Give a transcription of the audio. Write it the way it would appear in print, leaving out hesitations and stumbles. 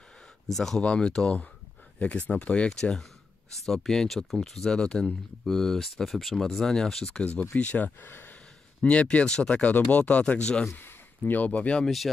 Zachowamy to, jak jest na projekcie. 105 od punktu 0, ten strefy przemarzania, wszystko jest w opisie. Nie pierwsza taka robota, także nie obawiamy się.